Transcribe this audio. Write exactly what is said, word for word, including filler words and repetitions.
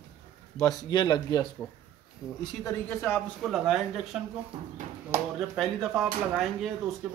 बस ये लग गया इसको। तो इसी तरीके से आप इसको लगाएं इंजेक्शन को, और जब पहली दफ़ा आप लगाएंगे तो उसके।